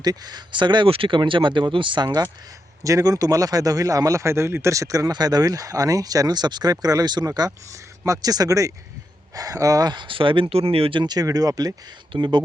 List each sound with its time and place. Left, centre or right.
0.0 s speech: right
2.8 s a man's voice: right
7.3 s a man's voice: right
10.9 s speech: right
12.1 s speech: right